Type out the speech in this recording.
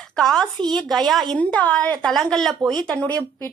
காசி, கயா இந்த தலங்கள்ல போய் தன்னுடைய